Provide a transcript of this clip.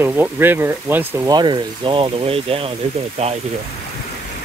The river, once the water is all the way down, they're going to die here.